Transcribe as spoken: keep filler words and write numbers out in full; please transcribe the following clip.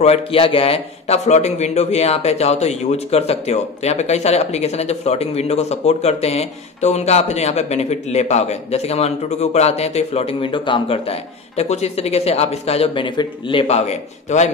Provide किया गया है, तो आप फ्लोटिंग विंडो भी यहाँ पे चाहो तो यूज कर सकते हो। तो यहाँ पे कई सारे एप्लीकेशन है जो फ्लोटिंग विंडो को सपोर्ट करते हैं, तो उनका आप जो यहाँ पे बेनिफिट ले पाओगे। जैसे कि हम अंटूटू के ऊपर आते हैं तो ये फ्लोटिंग विंडो काम करता है। तो कुछ इस तरीके से आप इसका जो बेनिफिट ले पाओगे। तो भाई।